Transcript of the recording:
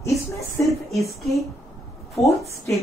इसमें सिर्फ इसके फोर्थ स्टेप।